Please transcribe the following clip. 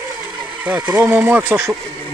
Так, Рома Макса.